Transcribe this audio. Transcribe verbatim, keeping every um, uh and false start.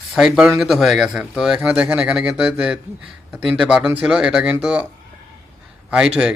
Side button কিন্তু হয়ে গেছে। তো এখানে দেখেন, এখানে কিন্তু যে তিনটে বাটন ছিল, এটা কিন্তু হাইট হয়ে।